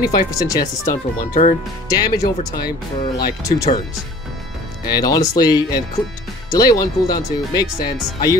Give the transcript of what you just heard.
25% chance to stun for 1 turn, damage over time for like 2 turns. And honestly, and delay 1, cooldown 2, makes sense. I